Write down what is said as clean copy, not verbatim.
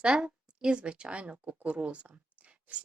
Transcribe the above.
І, звичайно, кукуруза.